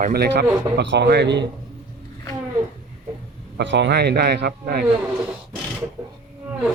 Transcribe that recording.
อยมาเลยครับ ประคองให้พี่ ประคองให้ได้ครับได้ครับ